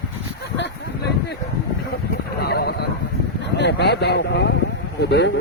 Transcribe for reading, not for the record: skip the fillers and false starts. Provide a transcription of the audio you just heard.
Daw ka, daw ka. Udong.